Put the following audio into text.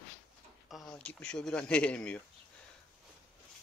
Aa, gitmiş öbür anneye emiyor.